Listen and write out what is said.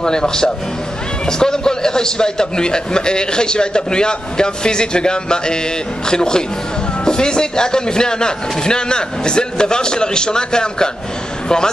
עליהם עכשיו. אז קודם כל, איך הישיבה הייתה בנויה, גם פיזית וגם חינוכית. פיזית היה כאן מבנה ענק, מבנה ענק, וזה דבר שלראשונה קיים כאן. כלומר, מה